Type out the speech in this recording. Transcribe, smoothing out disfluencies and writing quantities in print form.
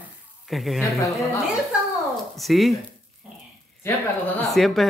Siempre lo sanaba. Sí. Siempre lo sanaba. Siempre.